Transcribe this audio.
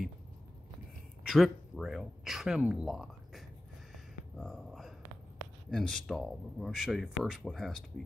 Drip rail TrimLock installed. I'm going to show you first what has to be